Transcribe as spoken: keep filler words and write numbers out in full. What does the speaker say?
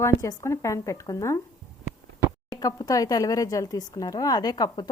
On చేసుకుని pan పెట్టుకుందాం. ఏ కప్పుతో అయితే aloe vera gel తీసుకున్నారో అదే కప్పుతో.